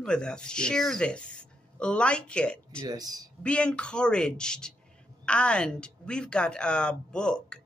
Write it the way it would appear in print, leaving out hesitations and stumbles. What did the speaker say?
With us. Share this. Like it. Yes. Be encouraged. And we've got a book.